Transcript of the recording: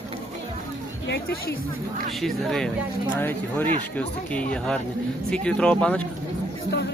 Яйця 6. 6 гривень. Навіть горішки ось такі є гарні. Скільки літрова баночка? 100.